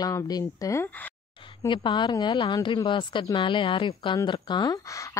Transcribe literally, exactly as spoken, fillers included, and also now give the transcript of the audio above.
அப்படின்ட்டு. இங்கே பாருங்கள், லாண்ட்ரி பாஸ்கெட் மேலே ஏறி உட்காந்துருக்கான்.